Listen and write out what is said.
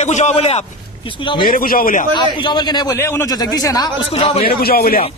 को जाओ बोले आप। किसको जाओ? मेरे को जाओ बोले आप। आपको जाओ बोल के नहीं बोले, उन्होंने जो जगदीश है ना उसको जाओ बोले। मेरे को जाओ बोले आप।